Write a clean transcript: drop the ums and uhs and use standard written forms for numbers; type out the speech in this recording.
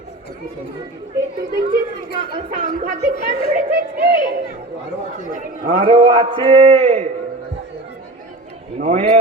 এ তো দেখছি সাংঘাতিক কাণ্ড রে ছেচকি। আরো আছে। নয়ে।